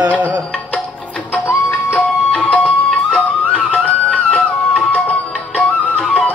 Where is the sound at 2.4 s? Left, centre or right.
Left.